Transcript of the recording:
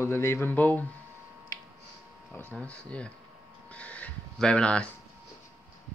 The leaving ball. That was nice, yeah. Very nice.